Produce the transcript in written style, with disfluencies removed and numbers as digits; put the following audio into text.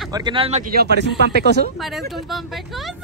¿Por qué no has maquillado? ¿Parece un pan pecoso? Parezco un pan pecoso.